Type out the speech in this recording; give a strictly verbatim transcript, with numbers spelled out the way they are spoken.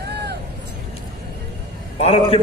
भारत के।